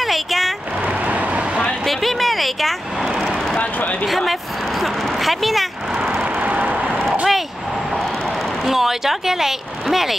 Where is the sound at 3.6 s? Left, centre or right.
Left.